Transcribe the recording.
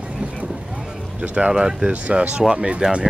Just out at this swap meet down here.